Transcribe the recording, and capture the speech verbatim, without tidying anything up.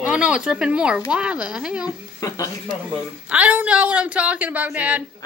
Oh no, it's ripping more. Why the hell? I don't know what I'm talking about, Dad.